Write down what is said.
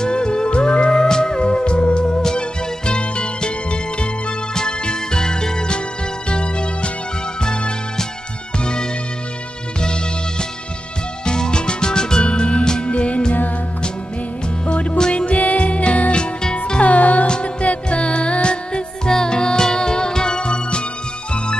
တဲ့နာကိုမေအိုတပွင့်တဲ့နာဆောင်းတသက်ပန်းသစ္စာ။